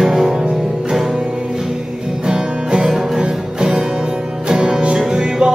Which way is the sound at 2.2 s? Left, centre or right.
Right.